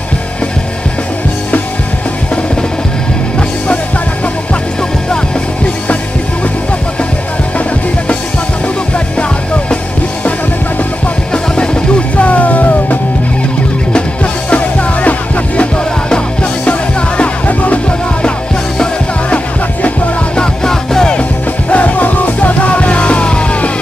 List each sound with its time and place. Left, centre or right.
3.3 s music: left
11.3 s music: left
12.3 s music: left
14.5 s music: left
17.2 s music: left
20.3 s music: centre
21.2 s music: left